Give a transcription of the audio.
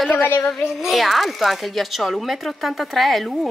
Che volevo prendere. È alto anche il ghiacciolo, 1,83 m, è lungo.